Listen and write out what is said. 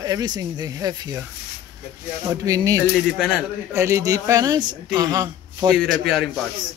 Everything they have here. What we need. LED panel. LED panels. TV. For TV repairing parts.